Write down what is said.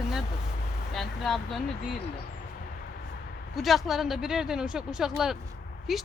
Nedir? Yani Trabzonlu değiller. Kucaklarında birer tane uşak, uşaklar hiç.